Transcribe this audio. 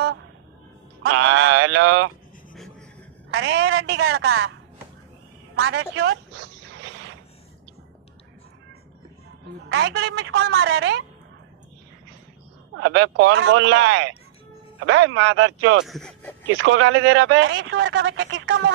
हाँ हेलो। अरे रंडी का लड़का मादरचोद, काय के लिए मिस कॉल मारा रे? अबे कौन बोल रहा है? अबे मादर चोद, किसको गाली दे रहा है? अरे सुअर का बच्चा, किसका?